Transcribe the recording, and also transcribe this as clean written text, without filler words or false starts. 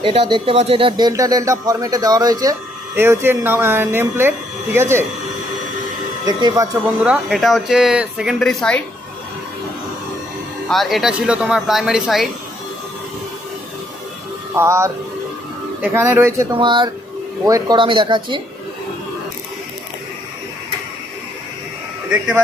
এটা দেখতে পাচ্ছ, এটা ডেল্টা ডেল্টা ফরম্যাটে দেওয়া রয়েছে। এ হচ্ছে নেম প্লেট, ঠিক আছে? দেখতেই পাচ্ছ বন্ধুরা, এটা হচ্ছে সেকেন্ডারি সাইড আর এটা ছিল তোমার প্রাইমারি সাইড। আর এখানে রয়েছে তোমার, ওয়েট করো আমি দেখাচ্ছি। দেখতে।